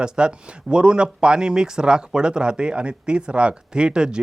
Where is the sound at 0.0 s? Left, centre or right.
Centre.